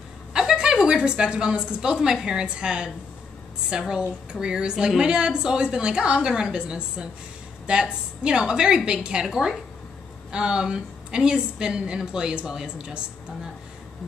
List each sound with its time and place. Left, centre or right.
0.3 s a woman's voice: centre
9.2 s a woman's voice: centre
10.3 s a woman's voice: centre